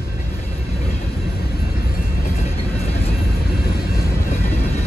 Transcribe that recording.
(no speech)